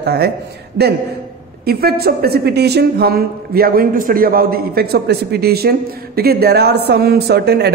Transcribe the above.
है। Then effects of precipitation, हम we are going to study about the effects of precipitation. ठीक है, there are some certain.